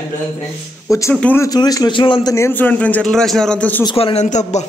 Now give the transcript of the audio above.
వచ్చిన టూరిస్టులు వచ్చిన వాళ్ళంతా నేమ్స్ చూడండి ఫ్రెండ్స్ ఎట్లా రాసినారు అంతా చూసుకోవాలని అంత అబ్బా.